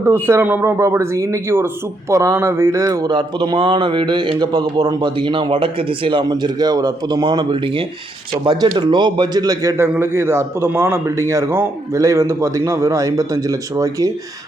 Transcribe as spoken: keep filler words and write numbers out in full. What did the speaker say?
To Salem number properties. இன்றைக்கி ஒரு சூப்பரான வீடு, ஒரு அற்புதமான வீடு எங்கே பார்க்க போகிறோம்னு பார்த்தீங்கன்னா, வடக்கு திசையில் அமைஞ்சிருக்க ஒரு அற்புதமான building. So budget low பட்ஜெட்டில் கேட்டவங்களுக்கு இது அற்புதமான பில்டிங்காக இருக்கும். விலை வந்து பார்த்திங்கன்னா வெறும் ஐம்பத்தஞ்சு லட்ச ரூபாய்க்கு.